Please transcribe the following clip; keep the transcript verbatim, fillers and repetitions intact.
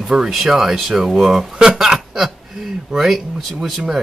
Very shy, so, uh, right? What's, what's the matter?